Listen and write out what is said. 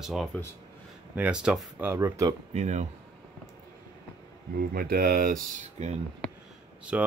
Office. And I got stuff ripped up, you know, move my desk, and so.